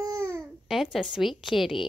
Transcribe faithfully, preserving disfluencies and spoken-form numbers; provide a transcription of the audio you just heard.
It's a sweet kitty.